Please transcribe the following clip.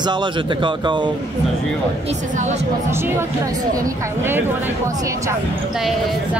Zalažete kao Za život. Mi se zalažemo za život, broj sudionika je u redu, onaj ko osjeća da je za